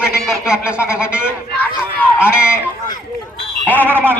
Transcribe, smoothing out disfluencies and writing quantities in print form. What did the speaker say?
Batting करतोय आपल्या संघासाठी आणि बरोबर.